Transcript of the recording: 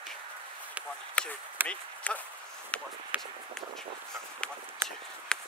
1, 2, me, touch. 1, 2, touch. 1, 2.